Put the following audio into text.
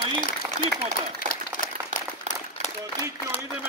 Τίποτα. Το δίκαιο είναι.